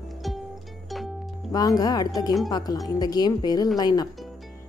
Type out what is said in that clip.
வாங்க அடுத்த கேம் பார்க்கலாம். இந்த கேம் பேர் லைன் அப்.